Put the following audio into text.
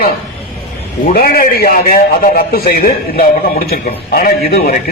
உடனடியாக அதை ரத்து செய்து இந்த பக்கம் முடிச்சிருக்கணும். ஆனா இதுவரைக்கும்.